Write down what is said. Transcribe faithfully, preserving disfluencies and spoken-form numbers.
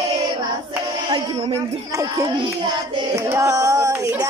Ay, qué momento. Ay, qué lindo. Te lo dirá.